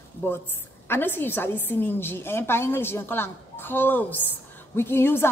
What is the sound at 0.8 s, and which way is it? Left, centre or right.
A woman's voice, centre.